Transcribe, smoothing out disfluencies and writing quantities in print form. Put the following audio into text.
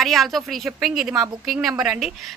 Also free shipping. ఇది మా booking number అండి.